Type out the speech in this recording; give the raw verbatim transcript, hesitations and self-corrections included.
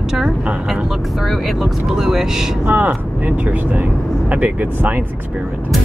Uh-huh. And look through, it looks bluish. Huh, interesting. That'd be a good science experiment.